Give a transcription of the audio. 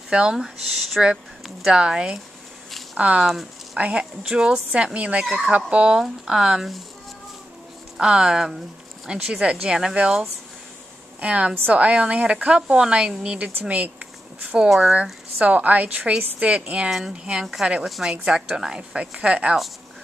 Film strip die. Jules sent me like a couple, and she's at Janiville's. So I only had a couple and I needed to make four, so I traced it and hand cut it with my X-Acto knife. I cut out